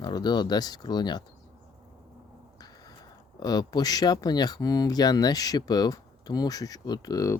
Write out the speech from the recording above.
Народила 10 кроленят. По щепленнях я не щепив, тому що от,